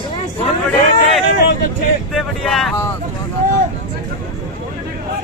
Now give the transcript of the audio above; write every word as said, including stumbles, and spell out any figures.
बहुत बढ़िया, बहुत अच्छे, बढ़िया है।